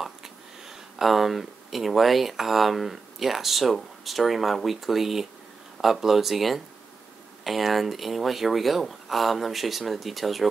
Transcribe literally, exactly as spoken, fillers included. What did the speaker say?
Um, anyway, um, yeah, so starting my weekly uploads again. And anyway, here we go. Um, let me show you some of the details real